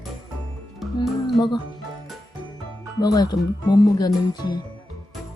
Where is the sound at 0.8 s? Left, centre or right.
Centre.